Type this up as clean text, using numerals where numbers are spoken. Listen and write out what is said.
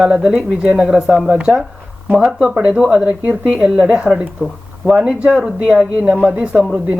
ಕಾಲದಲ್ಲಿ ವಿಜಯನಗರ ಸಾಮ್ರಾಜ್ಯ ಮಹತ್ವ ಪಡೆದು ಅದರ ಕೀರ್ತಿ ಎಲ್ಲೆಡೆ ಹರಡಿತ್ತು. ವಾಣಿಜ್ಯ ವೃದ್ಧಿಯಾಗಿ ನೆಮ್ಮದಿ ಸಮೃದ್ಧಿ.